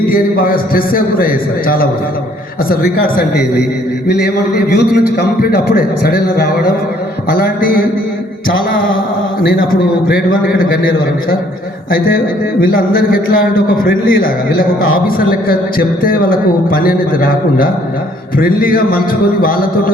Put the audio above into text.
అని బాగా స్ట్రెస్ గురయ్యారు సార్ చాలామంది. అసలు రికార్డ్స్ అంటే ఏంది, వీళ్ళు ఏమనుకుని యూత్ నుంచి కంప్లీట్ అప్పుడే సడన్గా రావడం అలాంటి చాలా. నేను అప్పుడు గ్రేడ్ 1 ఇక్కడ గన్నేరువరం సార్. అయితే వీళ్ళందరికీ ఎట్లా అంటే ఒక ఫ్రెండ్లీ లాగా, వీళ్ళకి ఒక ఆఫీసర్ లెక్క చెప్తే వాళ్ళకు పని అనేది రాకుండా ఫ్రెండ్లీగా మలుచుకొని వాళ్ళతో.